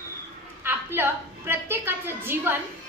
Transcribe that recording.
आपलं प्रत्येकाचं जीवन.